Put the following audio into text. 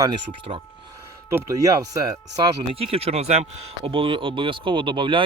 Субстракт. Тобто я все сажу не тільки в чорнозем, обов'язково додаю.